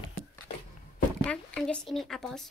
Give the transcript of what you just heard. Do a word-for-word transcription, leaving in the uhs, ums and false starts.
Yeah, I'm just eating apples.